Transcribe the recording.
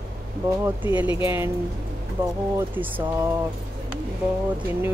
बहुत ही एलिगेंट, बहुत ही सॉफ्ट, बहुत ही न्यू।